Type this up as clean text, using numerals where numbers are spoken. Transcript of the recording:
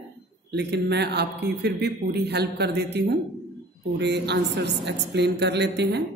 लेकिन मैं आपकी फिर भी पूरी हेल्प कर देती हूँ, पूरे आंसर्स एक्सप्लेन कर लेते हैं।